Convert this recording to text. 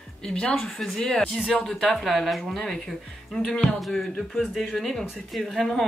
Eh bien je faisais 10 heures de taf la journée avec une demi-heure de pause déjeuner, donc c'était vraiment